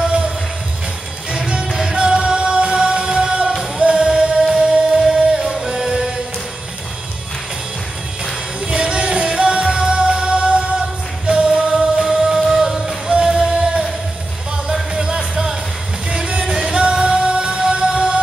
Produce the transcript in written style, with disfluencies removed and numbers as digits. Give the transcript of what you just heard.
Giving it all away, away. Giving it all to go away. Come on, let me hear it last time. Giving it all.